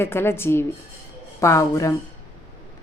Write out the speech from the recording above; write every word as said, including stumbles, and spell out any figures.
కల జీవి పావురం.